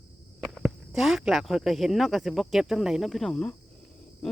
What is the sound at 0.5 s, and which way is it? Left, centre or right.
Speech, centre.